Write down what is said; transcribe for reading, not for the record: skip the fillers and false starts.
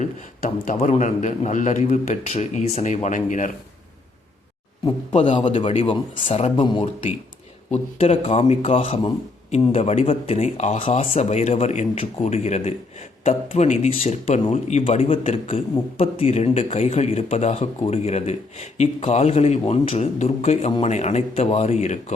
தம் தவறுணர்ந்து நல்லறிவு பெற்று ஈசனை வணங்கினர். 30வது வடிவம் சரபமூர்த்தி. உத்தர காமிகாகமம் இந்த வடிவத்தினை ஆகாச பைரவர் என்று கூறுகிறது. தத்துவநிதி சிற்ப நூல் இவ்வடிவத்திற்கு 32 கைகள் இருப்பதாக கூறுகிறது. இக்கால்களில் ஒன்று துர்க்கை அம்மனை அணைத்தவாறு இருக்கும்.